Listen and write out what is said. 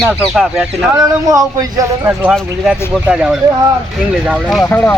ચોખા ફેંચી. હાલો, હું આવું પૈસા લઈને. ડોહાન ગુજરાતી બોલતા જ આવડે. એ હા. ઇંગ્લિશ આવડે. હેડો.